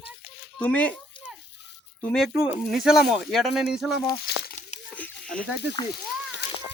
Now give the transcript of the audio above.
তুমি তুমি একটু নিচে নামো, ইয়াটা নিয়ে নিচে নামো, আমি যাইতেছি।